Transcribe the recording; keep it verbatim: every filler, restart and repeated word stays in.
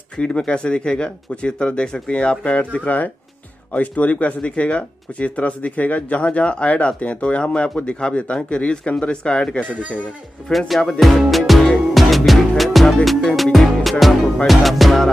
Feed में कैसे दिखेगा, कुछ इस तरह देख सकते हैं आपका ऐड दिख रहा है। और स्टोरी कैसे दिखेगा, कुछ इस तरह से दिखेगा। जहाँ जहाँ ऐड आते हैं तो यहाँ मैं आपको दिखा भी देता हूँ कि रील्स के अंदर इसका ऐड कैसे दिखेगा। तो फ्रेंड्स यहाँ पर देख सकते हैं कि ये ये विजिट है, तो यहाँ देख सकते हैं visit Instagram profile का ऑप्शन आ रहा है।